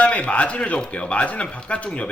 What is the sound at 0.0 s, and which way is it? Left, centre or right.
Speech, left.